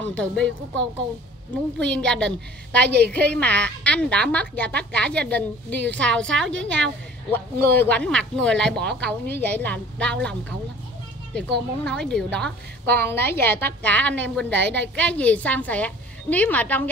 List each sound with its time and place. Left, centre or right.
0.1 s speech: centre
1.9 s speech: centre
2.8 s a woman's voice: right
3.3 s speech: centre
11.3 s a woman's voice: centre